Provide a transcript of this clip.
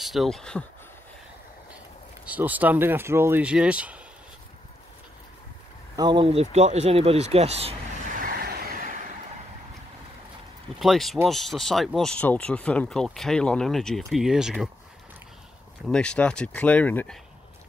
Still standing after all these years. How long they've got is anybody's guess. The site was sold to a firm called Kalon Energy a few years ago, and they started clearing it.